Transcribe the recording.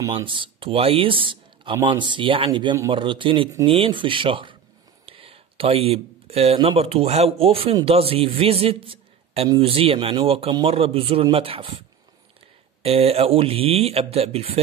Month، twice a month، يعني مرتين اتنين في الشهر. طيب، number 2، how often does he visit a museum؟ يعني هو كم مرة بيزور المتحف؟ أقول he، أبدأ بالفاعل.